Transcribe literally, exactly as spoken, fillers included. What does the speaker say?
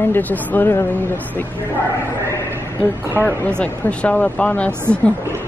To just literally just like their cart was like pushed all up on us.